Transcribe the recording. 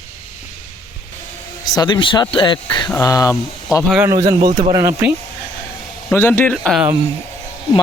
সাদিম 60 এক অভাগা নৌযান বলতে পারেন আপনি। নৌযানটির।